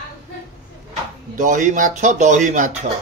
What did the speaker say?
ଦହି ମାଛ, ଦହି ମାଛ।